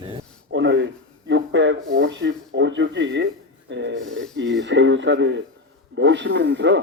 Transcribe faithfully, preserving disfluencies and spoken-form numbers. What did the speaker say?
오늘 육백오십오 주기 이 세율사를 모시면서.